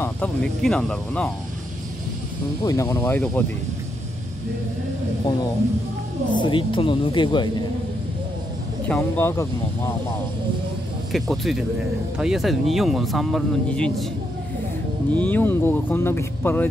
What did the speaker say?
多分メッキなんだろうな。すごいな、このワイドボディ。このスリットの抜け具合ね。キャンバー角もまあまあ結構ついてるね。タイヤサイズ245の30の20インチ。245がこんだけ引っ張られ